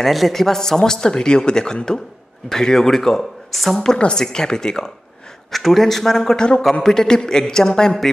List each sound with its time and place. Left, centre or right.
0.0 s speech: centre
0.3 s speech: centre
3.5 s speech: centre
4.0 s speech: centre
5.5 s speech: centre